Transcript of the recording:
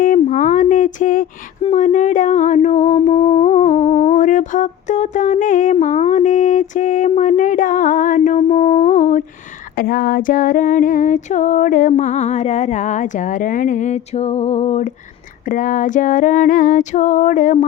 માને છે મનડાનો મોર, ભક્તો તને માને છે મનડાનો મોર. રાજા રણ છોડ મારા રાજા રણ છોડ, રાજા રણ છોડ.